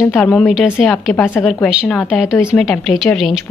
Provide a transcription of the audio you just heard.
Thermometer से आपके पास अगर क्वेश्चन आता है तो इसमें टेम्परेचर रेंज।